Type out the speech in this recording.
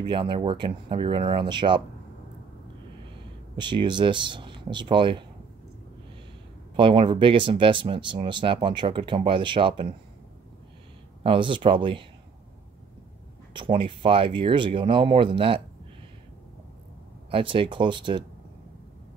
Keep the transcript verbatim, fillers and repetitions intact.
Be down there working. I'd be running around the shop. But she used this. This is probably probably one of her biggest investments when a Snap-on truck would come by the shop. And oh, this is probably twenty-five years ago. No, more than that. I'd say close to